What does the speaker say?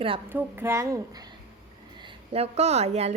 กลับทุกครั้ง แล้วก็อย่า